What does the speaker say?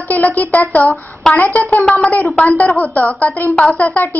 केलं की त्याचं पाण्याच्या थेंबामध्ये रूपांतर होतं. कृत्रिम पावसासाठी.